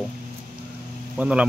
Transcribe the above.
Bueno, la